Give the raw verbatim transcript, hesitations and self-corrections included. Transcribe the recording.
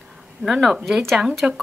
Nó nộp giấy trắng cho.